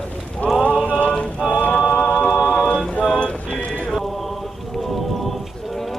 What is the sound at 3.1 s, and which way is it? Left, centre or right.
Music, left.